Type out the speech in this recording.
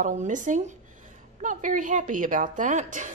Missing. I'm not very happy about that.